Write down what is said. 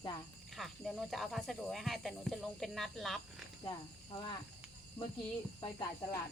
จ้ะ ค่ะ เดี๋ยวหนูจะเอาพัสดุไว้ให้ แต่หนูจะลงเป็นนัดรับ จ้ะเพราะว่าเมื่อกี้ไปจ่ายตลาด